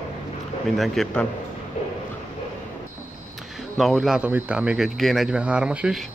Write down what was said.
Mindenképpen. Na, ahogy látom, itt áll még egy G43-as is.